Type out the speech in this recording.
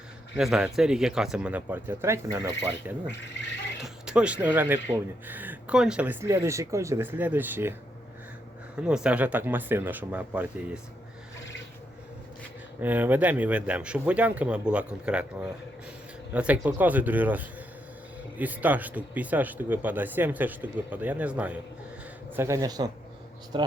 Не знаю, це рік яка це в мене партія? Третя, наверное, партія. Ну, точно вже не помню. Кончились, следующие, кончились, следующие. Ну, це вже так масивно, що моя партія є. Ведем і ведем. Щоб водянка моя була конкретно. А це як показую другий раз. Із 100 штук, 50 штук випадає, 70 штук випадає, я не знаю. Це, звісно, страшно.